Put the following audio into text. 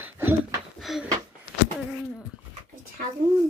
작은.